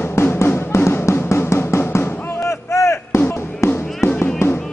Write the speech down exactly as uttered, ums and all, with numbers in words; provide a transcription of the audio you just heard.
V F B!